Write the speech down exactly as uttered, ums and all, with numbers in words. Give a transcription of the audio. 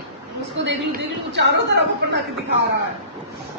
उसको देख लो, देख लो, चारों तरफ अपना दिखा रहा है।